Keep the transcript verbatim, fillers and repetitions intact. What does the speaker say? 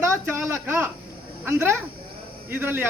ಚಾಲಕ ಅಂದ್ರೆ ಇದರಲ್ಲಿ.